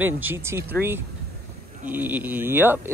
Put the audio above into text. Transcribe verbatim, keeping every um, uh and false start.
G T three. Yep.